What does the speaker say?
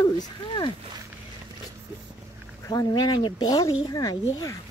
Huh? Crawling around on your belly, huh? Yeah.